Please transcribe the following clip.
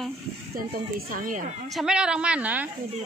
Jantung pisang ya. Sampean orang mana?